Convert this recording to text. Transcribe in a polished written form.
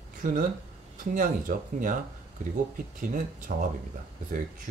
Q는 풍량이죠. 풍량. 그리고 PT는 정압입니다. 그래서 여기 Q.